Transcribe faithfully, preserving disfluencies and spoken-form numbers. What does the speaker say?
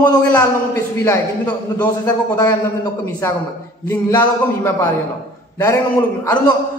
Doge lal nong pesbilai কিন্তু দশ হাজার ko koda nam nok misa ko lingla ko hima pari no direct no muluk aru no.